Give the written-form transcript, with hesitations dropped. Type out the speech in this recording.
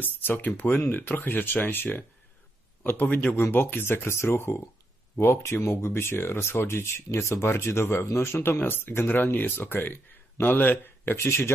Jest całkiem płynny, trochę się trzęsie. Odpowiednio głęboki zakres ruchu. Łokcie mogłyby się rozchodzić nieco bardziej do wewnątrz, natomiast generalnie jest ok. No ale jak się siedziało